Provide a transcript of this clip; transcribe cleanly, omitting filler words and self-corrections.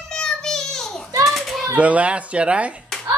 Movie! The Last Jedi?